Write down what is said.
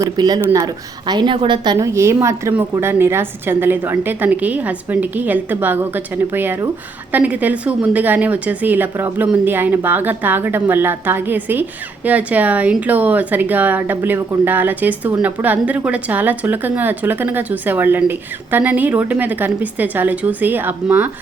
పిల్లలు ఉన్నారు. అయినా కూడా తను ఏ మాత్రము కూడా నిరాశ చెందలేదు. అంటే తనకి హస్బెండ్కి హెల్త్ బాగోక చనిపోయారు. తనకి తెలుసు ముందుగానే వచ్చేసి ఇలా ప్రాబ్లం ఉంది. ఆయన బాగా తాగడం వల్ల తాగేసి ఇంట్లో సరిగ్గా డబ్బులు ఇవ్వకుండా అలా చేస్తూ ఉన్నప్పుడు అందరూ కూడా చాలా చులకనగా చూసేవాళ్ళండి. తనని రోడ్డు మీద కనిపిస్తే చాలు చూసి, అమ్మ.